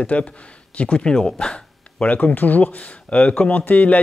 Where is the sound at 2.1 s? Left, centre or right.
Left.